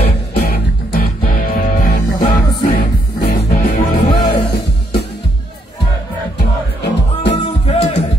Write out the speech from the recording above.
Bahamas Street.